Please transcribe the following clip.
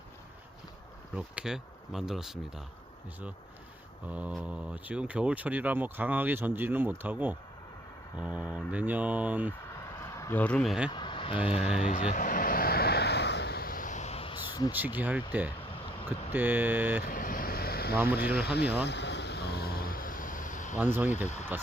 이렇게 만들었습니다. 그래서 지금 겨울철이라 뭐 강하게 전지는 못하고 내년 여름에 이제 순치기 할 때 그때 마무리를 하면 완성이 될 것 같습니다.